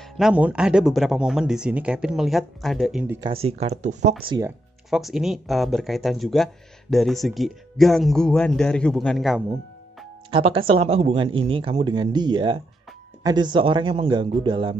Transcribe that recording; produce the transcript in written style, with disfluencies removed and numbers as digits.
Namun ada beberapa momen di sini Kevin melihat ada indikasi kartu Fox ya. Fox ini berkaitan juga dari segi gangguan dari hubungan kamu. Apakah selama hubungan ini kamu dengan dia ada seseorang yang mengganggu dalam